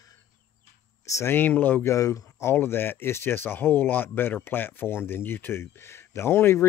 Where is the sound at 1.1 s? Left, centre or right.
Left.